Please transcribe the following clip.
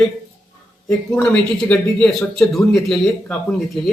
एक पूर्ण मेथीची गड्डी जी आहे स्वच्छ धुवून घेतलेली आहे, कापून घेतलेली आहे.